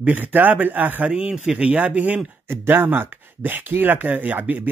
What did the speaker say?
بيغتاب الآخرين في غيابهم قدامك، بيحكي لك يعني.